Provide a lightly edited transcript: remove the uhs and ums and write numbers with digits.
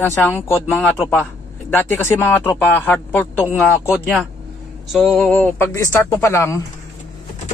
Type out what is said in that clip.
Siyang code mga tropa. Dati kasi mga tropa, hard fault tong code niya. So pag start mo pa lang,